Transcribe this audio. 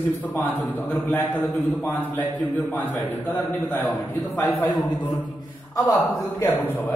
Slips तो 5 होगी, तो अगर ब्लैक कलर की होगी तो 5 ब्लैक की होगी और 5 व्हाइट की, कलर नहीं बताया हुआ, ठीक है, तो 5 5 होगी दोनों की। अब आपको क्या पूछा हुआ है?